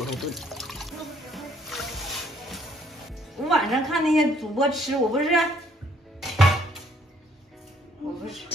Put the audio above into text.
我晚上看那些主播吃，我不是。